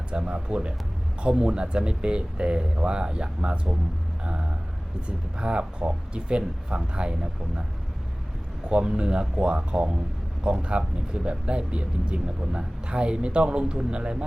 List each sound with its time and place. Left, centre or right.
0.1 s speech: right
4.2 s vehicle: right
5.0 s speech: right
8.7 s speech: centre